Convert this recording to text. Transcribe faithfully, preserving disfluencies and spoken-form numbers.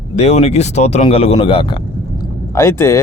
దేవునికి స్తోత్రం కలుగునుగాక. అయితే.